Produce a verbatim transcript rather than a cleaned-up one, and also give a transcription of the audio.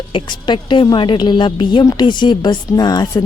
ಎಕ್ಸ್ಪೆಕ್ಟೇ ಮಾಡಿರಲಿಲ್ಲ B M T C ಬಸ್ನ ಹಾಸನ.